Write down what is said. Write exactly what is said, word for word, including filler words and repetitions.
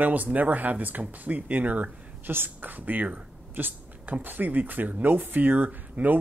I almost never have this complete inner, just clear, just completely clear. No fear, no